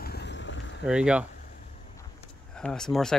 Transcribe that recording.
There you go. Some motorcycle.